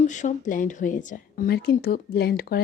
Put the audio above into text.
সব ব্লেন্ড হয়ে যায়। আমার কিন্তু ব্লেন্ড করা।